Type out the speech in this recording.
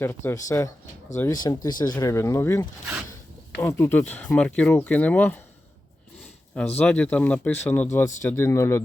Це все за 8 тисяч гривень. Ну він, отут от маркировки нема, а ззаді там написано 2101.